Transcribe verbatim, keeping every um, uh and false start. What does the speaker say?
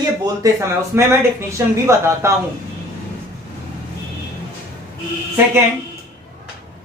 बोलते समय, उसमें मैं डेफिनेशन भी बताता हूं। सेकेंड।